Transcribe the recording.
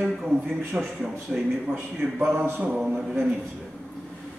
Wielką większością w Sejmie, właściwie balansował na granicy.